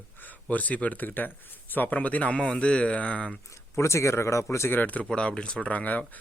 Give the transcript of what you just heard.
ஒரு சீப்பு எடுத்துக்கிட்டேன். ஸோ அப்புறம் பார்த்தீங்கன்னா அம்மா வந்து புளிச்சக்கீரை இருக்கடா, புளிச்சக்கீரை எடுத்துகிட்டு போடா அப்படின்னு சொல்கிறாங்க.